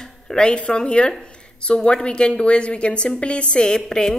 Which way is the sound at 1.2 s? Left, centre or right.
Left.